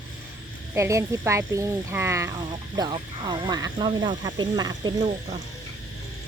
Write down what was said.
แต่เรียนที่ปลายปีนี้ถ้าออกดอกออกหมากเนาะพี่น้องถ้าเป็นหมากเป็นลูกก็